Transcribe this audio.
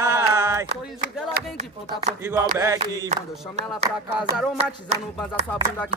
Sorriso dela vem de ponta a ponta igual Beck. Quando eu chamo ela pra casa, aromatizando banza sua bunda.